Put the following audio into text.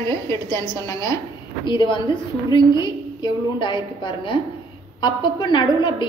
எடுத்தேன்னு சொன்னாங்க. இது வந்து சுருங்கி எவ்வளோண்டு ஆயிருக்கு பாருங்கள். அப்பப்போ நடுவில் அப்படி.